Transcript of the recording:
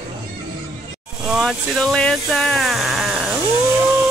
Ó, a tirolesa!